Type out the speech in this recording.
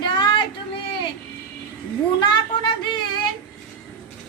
যাই তুমি গুণা কোনোদিন।